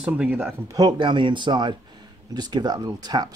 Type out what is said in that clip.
Something that I can poke down the inside and just give that a little tap.